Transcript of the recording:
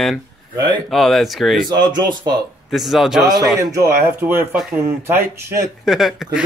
Right? Oh, that's great. This is all Joe's fault. This is all Joe's fault. And Joe, I have to wear fucking tight shit.